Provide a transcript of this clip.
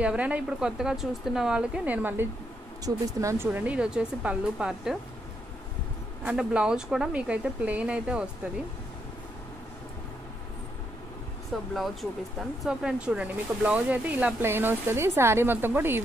ఎవరైనా ఇప్పుడు కొత్తగా చూస్తున్న వాళ్ళకి నేను మళ్ళీ చూపిస్తున్నాను చూడండి. ఇది వచ్చేసి పళ్ళు part and blouse కూడా మీకైతే ప్లెయిన్ అయితే వస్తుంది. సో బ్లౌజ్ చూపిస్తాను. సో ఫ్రెండ్స్ చూడండి, మీకు బ్లౌజ్ అయితే ఇలా ప్లెయిన్ వస్తుంది. శారీ మొత్తం కూడా ఈ